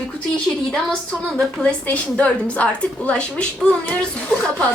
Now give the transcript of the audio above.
Kutu içeriğiydi ama sonunda PlayStation 4'ümüz artık ulaşmış bulunuyoruz. Bu kapağı.